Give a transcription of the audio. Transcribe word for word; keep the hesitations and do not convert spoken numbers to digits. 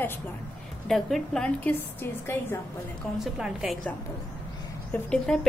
Plant. Duckweed plant किस चीज़ का example है, कौन से प्लांट का एग्जाम्पल है? फिफ्टींथ है।